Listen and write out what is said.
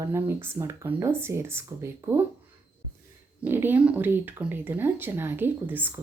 Mix ಮಾಡಿಕೊಂಡು ಸೇರಿಸ್ಕೋಬೇಕು. Medium ಉರಿ ಇಟ್ಕೊಂಡು ಇದನ್ನು ಚೆನ್ನಾಗಿ ಕುದಿಸ್ಕೋ.